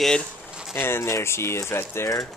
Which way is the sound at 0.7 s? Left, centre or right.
Left.